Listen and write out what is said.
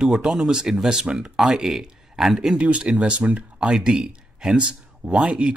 To autonomous investment IA and induced investment ID. Hence, Y.